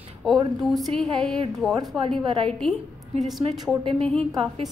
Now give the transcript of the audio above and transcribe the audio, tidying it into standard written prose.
और दूसरी है ये ड्वार्फ वाली वैरायटी, जिसमें छोटे में ही काफ़ी।